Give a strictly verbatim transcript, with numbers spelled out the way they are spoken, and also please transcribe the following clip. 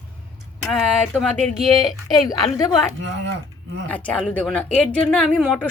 তোমাদের গিয়ে এই আলু দেবো আর? আচ্ছা, আলু দেবো না। এর জন্য আমি মটর।